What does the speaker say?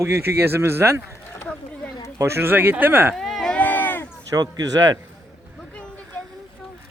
Bugünkü gezimizden Çok güzel. Hoşunuza gitti mi? Evet. Çok güzel. Bugünkü gezimiz çok.